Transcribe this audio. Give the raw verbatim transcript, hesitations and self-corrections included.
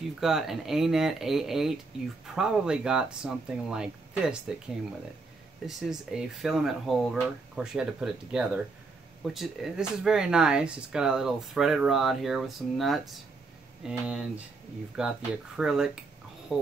You've got an Anet A eight, you've probably got something like this that came with it. This is a filament holder. Of course, you had to put it together, which is, this is very nice. It's got a little threaded rod here with some nuts, and you've got the acrylic